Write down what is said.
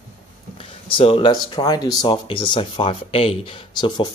So let's try to solve exercise 5a. So for